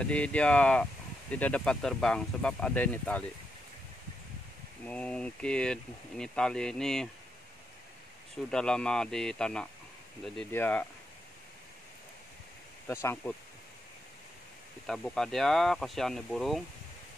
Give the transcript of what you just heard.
Jadi dia tidak dapat terbang sebab ada ini tali. Mungkin ini tali ini sudah lama di tanah, jadi dia tersangkut. Kita buka dia, kasihan ni burung.